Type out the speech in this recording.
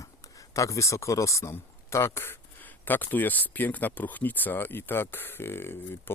Tak wysoko rosną. Tak tu jest piękna próchnica i tak.